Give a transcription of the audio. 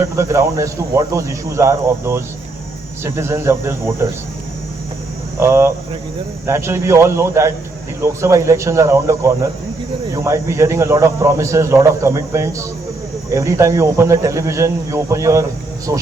To the ground as to what those issues are of those citizens, of those voters. Naturally, we all know that the Lok Sabha elections are around the corner. You might be hearing a lot of promises, a lot of commitments. Every time you open the television, you open your social